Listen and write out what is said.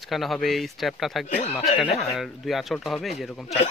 মাঝখানে হবে এই স্ট্র্যাপটা থাকবে মাঝখানে, আর দুই আঁচলটা হবে এই যেরকম চারটা।